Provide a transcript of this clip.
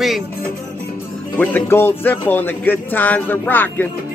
With the gold zip on, the good times are rocking.